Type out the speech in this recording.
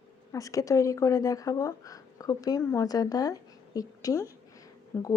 আজকে তৈরি করে দেখাবো খুবই মজাদার একটি।